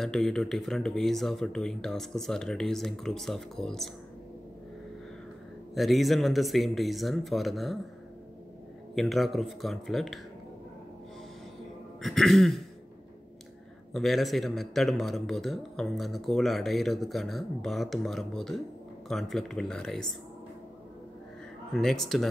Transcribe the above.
Due to different ways of doing tasks or reducing groups of goals. Reason வந்து same reason for the intra group conflict. வேலை செய்கிற method மாறும்போது, அவங்க அந்த கோலை அடையிறதுக்கான பாத் மாறும்போது conflict will arise. Next.